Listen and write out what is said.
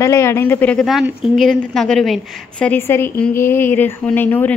கடலை அடைந்த பிறகுதான் இங்கிருந்து நகருவேன். சரி சரி, இங்கேயே இரு. உன்னை 100.